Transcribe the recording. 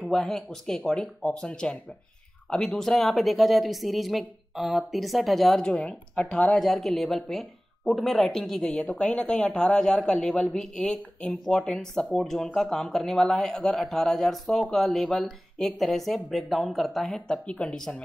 हुआ है उसके अकॉर्डिंग ऑप्शन चैन पे। अभी दूसरा यहाँ पे देखा जाए तो इस सीरीज में 63,000 जो है 18,000 के लेवल पे पुट में राइटिंग की गई है, तो कहीं ना कहीं 18,000 का लेवल भी एक important support zone का काम करने वाला है। अगर 18,100 का लेवल एक तरह से ब्रेकडाउन करता है तब की कंडीशन में।